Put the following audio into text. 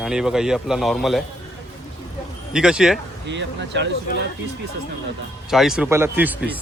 आणि बघा, ही आपला नॉर्मल आहे. ही कशी आहे? ही आपला 40 रुपयाला 30 पीस असणार दादा. 40 रुपयाला 30 पीस.